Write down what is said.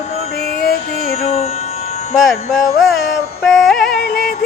ನುಡಿಯದಿರು ಮರ್ಮವ.